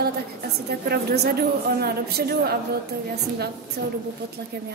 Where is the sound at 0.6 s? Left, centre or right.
Right.